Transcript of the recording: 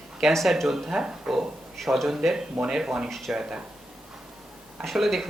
Cancer যোদ্ধা ও স্বজনদের মনের অনিশ্চয়তা। আসলে দেখুন।